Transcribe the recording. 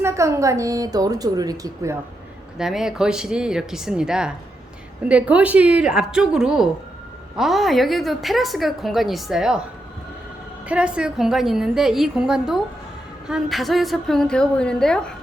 수납 공간이 또 오른쪽으로 이렇게 있고요. 그 다음에 거실이 이렇게 있습니다. 근데 거실 앞쪽으로 여기도 테라스가 공간이 있어요. 테라스 공간이 있는데 이 공간도 한 5, 6평은 되어 보이는데요.